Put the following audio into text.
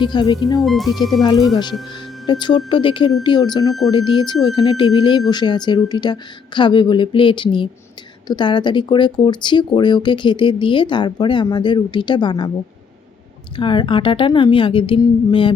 খাবে কিনা, ও রুটি খেতে ভালোই বাসে। একটা ছোট্ট দেখে রুটি ওর জন্য করে দিয়েছি, ও এখানে টেবিলেই বসে আছে রুটিটা খাবে বলে প্লেট নিয়ে। তো তাড়াতাড়ি করে করছি, করে ওকে খেতে দিয়ে তারপরে আমাদের রুটিটা বানাবো। আর আটাটা না আমি আগের দিন।